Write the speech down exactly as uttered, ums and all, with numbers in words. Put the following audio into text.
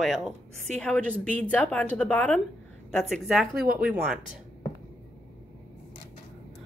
Oil. See how it just beads up onto the bottom? That's exactly what we want.